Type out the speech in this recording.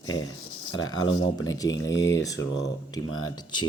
အဲ့ဒါအားလုံးပေါင်းဘယ်နှကြိမ်လဲဆိုတော့ဒီမှာတစ်ကြိ